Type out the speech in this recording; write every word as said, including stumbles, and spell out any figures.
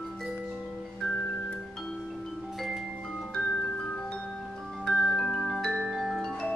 (no speech)